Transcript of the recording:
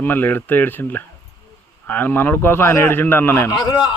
మళ్ళీ ఏడితే ఏడిచిండ్లే, ఆయన మనోడి కోసం ఆయన ఏడిచిండు అన్న నేను. అసలు.